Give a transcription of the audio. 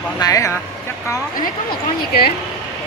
Bọn này hả? Chắc có. Em thấy có một con gì kìa.